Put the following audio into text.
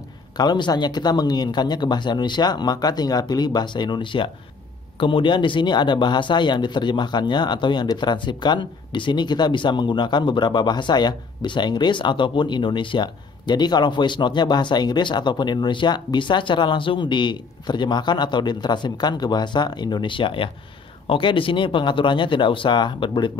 Kalau misalnya kita menginginkannya ke bahasa Indonesia, maka tinggal pilih bahasa Indonesia. Kemudian di sini ada bahasa yang diterjemahkannya atau yang ditranskripkan. Di sini kita bisa menggunakan beberapa bahasa ya, bisa Inggris ataupun Indonesia. Jadi kalau voice note-nya bahasa Inggris ataupun Indonesia, bisa secara langsung diterjemahkan atau ditranskripkan ke bahasa Indonesia ya. Oke, di sini pengaturannya tidak usah berbelit-belit.